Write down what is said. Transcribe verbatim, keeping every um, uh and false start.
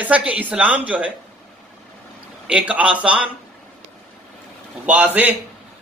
जैसा कि इस्लाम जो है एक आसान, वाज़ेह।